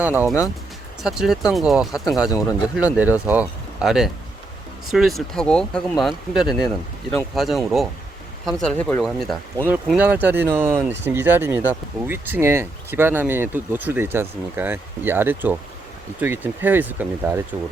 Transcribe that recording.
나오면 삽질했던 거와 같은 과정으로 이제 흘러내려서 아래 슬릿을 타고 화금만 선별해내는 이런 과정으로 탐사를 해보려고 합니다. 오늘 공략할 자리는 지금 이 자리입니다. 위층에 기반암이 또 노출되어 있지 않습니까? 이 아래쪽, 이쪽이 지금 패여 있을 겁니다. 아래쪽으로.